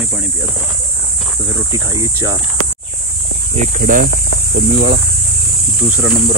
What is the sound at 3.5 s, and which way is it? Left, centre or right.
Speech, right.